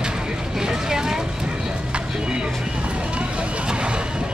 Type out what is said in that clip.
幾青咧？